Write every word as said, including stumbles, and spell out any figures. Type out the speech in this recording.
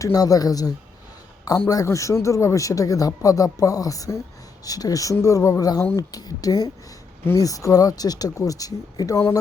না দেখা যায়। আমরা এখন সুন্দরভাবে সেটাকে ধাপ্পা ধাপ্পা আছে সেটাকে সুন্দরভাবে রাউন্ড কেটে মিক্স করার চেষ্টা করছি। এটা।